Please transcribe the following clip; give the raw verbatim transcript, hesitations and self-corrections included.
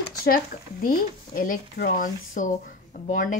Check the electrons. So bond.